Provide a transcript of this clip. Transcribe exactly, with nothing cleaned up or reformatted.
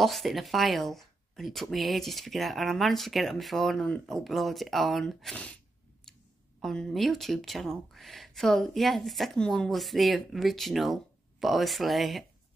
Lost it in a file, and it took me ages to figure it out, and I managed to get it on my phone and upload it on on my YouTube channel. So yeah, the second one was the original, but obviously.